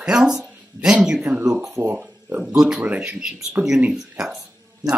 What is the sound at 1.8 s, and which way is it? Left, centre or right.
Speech, right.